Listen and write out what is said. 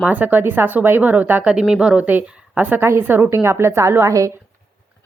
मग असं कधी सासूबाई भरवता, कधी मी भरवते, असं काहीसं रुटीन आपलं चालू आहे.